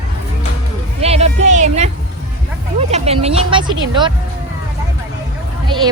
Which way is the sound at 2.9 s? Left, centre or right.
Centre.